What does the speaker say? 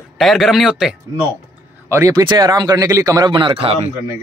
Tyre गर्म नहीं होते? नो। और ये पीछे आराम करने के लिए कमरा भी बना रखा है आपने। करने के।